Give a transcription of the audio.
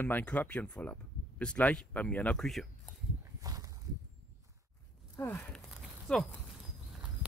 Mein Körbchen voll ab. Bis gleich bei mir in der Küche. So.